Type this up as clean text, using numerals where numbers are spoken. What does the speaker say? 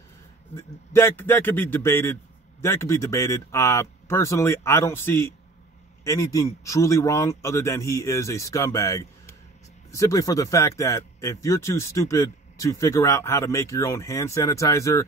That could be debated. That could be debated. Personally, I don't see anything truly wrong other than he is a scumbag. Simply for the fact that if you're too stupid to figure out how to make your own hand sanitizer,